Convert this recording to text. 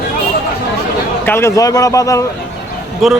কালকে জয়পাড়া বাজার গরুর।